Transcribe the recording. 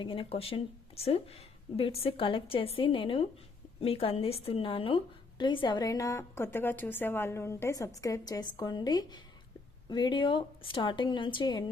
అడిగిన questions bits collect చేసి నేను మీకు అందిస్తున్నాను. ప్లీజ్ ఎవరైనా కొత్తగా చూసే వాళ్ళు ఉంటే సబ్స్క్రైబ్ చేసుకోండి. వీడియో స్టార్టింగ్ నుంచి ఎండ్.